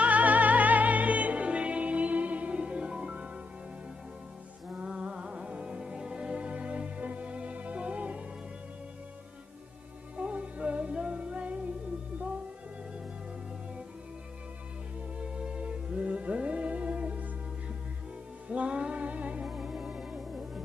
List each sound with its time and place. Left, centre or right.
0.0 s music: right
4.6 s music: right
10.1 s music: right
15.1 s music: right
18.5 s music: right
19.4 s music: centre